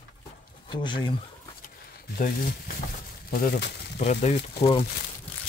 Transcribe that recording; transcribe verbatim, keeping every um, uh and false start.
Тоже им даю. Вот это продают корм.